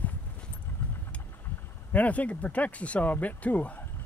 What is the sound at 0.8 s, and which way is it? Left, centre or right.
Vehicle, left.